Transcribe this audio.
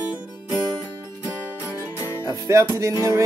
I felt it in the